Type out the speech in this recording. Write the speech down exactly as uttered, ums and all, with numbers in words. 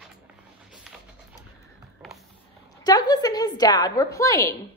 Douglas and his dad were playing.